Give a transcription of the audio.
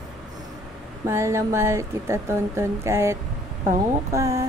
Mahal na mahal kita, Tonton, kahit pango ka.